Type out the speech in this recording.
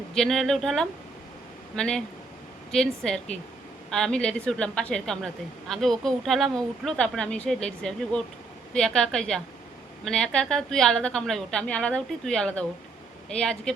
জেনারেলে উঠালাম, মানে জেন্টসে আর কি, আর আমি লেডিসে উঠলাম পাশের কামরাতে। আগে ওকে উঠালাম, ও উঠলো, তারপরে আমি এসে লেডিসে। আমি ওঠ, তুই একা একাই যা, মানে একা একা তুই আলাদা কামরায় ওঠ, আমি আলাদা উঠি, তুই আলাদা ওঠ। এই আজকে।